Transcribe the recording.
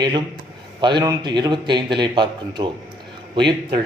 மேலும் 11:25 பார்க்கின்றோம். உயிர்த்தெழு.